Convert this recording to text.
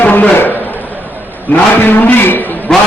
పొందారు. నాటి నుండి.